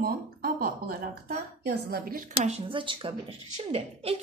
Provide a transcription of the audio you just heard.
ABA olarak da yazılabilir, karşınıza çıkabilir. Şimdi ilk